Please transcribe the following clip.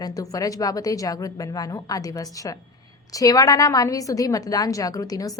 પરંતુ ફરજ બાબતે જાગૃત બનવાનો આ દિવસ છે. છેવાડાના માનવી સુધી મતદાન જાગૃતિનો.